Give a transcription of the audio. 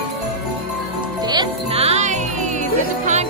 That's nice. At the pine.